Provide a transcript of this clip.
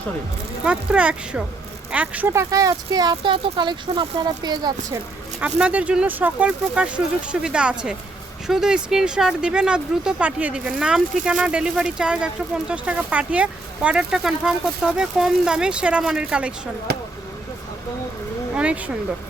মাত্র 100 100 টাকায় আজকে এত এত কালেকশন আপনারা পেয়ে যাচ্ছেন। আপনাদের জন্য সকল প্রকার সুযোগ সুবিধা আছে। শুধু স্ক্রিনশট দিবেন আর দ্রুত পাঠিয়ে দিবেন। নাম, ঠিকানা, ডেলিভারি চার্জ 150 টাকা পাঠিয়ে অর্ডারটা কনফার্ম করতে হবে। কম দামে সেরা মানের কালেকশন, অনেক সুন্দর।